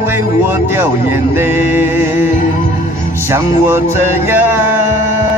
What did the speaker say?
为我掉眼泪，像我这样。